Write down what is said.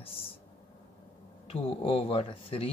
2 over 3.